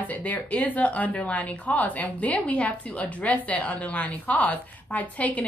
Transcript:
There is an underlying cause, and then we have to address that underlying cause by taking